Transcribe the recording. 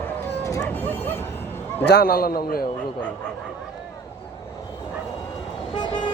যান, আল্লাহর নাম লইয়া দোকান।